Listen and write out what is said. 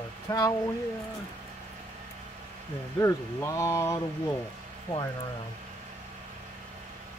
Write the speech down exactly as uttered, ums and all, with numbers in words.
Towel here. And there's a lot of wool flying around.